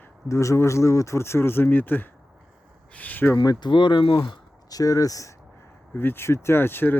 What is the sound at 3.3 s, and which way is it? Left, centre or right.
Speech, left.